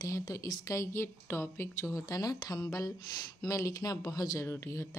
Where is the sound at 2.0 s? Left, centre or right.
Left.